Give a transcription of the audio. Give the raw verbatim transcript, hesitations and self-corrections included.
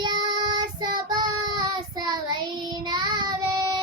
సబాసవైనవే.